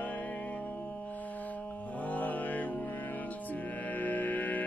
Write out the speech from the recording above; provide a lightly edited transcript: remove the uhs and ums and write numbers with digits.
I will take.